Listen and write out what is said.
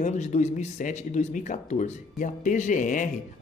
Ano de 2007 e 2014. E a PGR